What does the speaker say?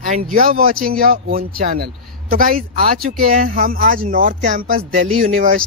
And you are watching your own channel. तो guys आ चुके हैं हम आज north campus Delhi university.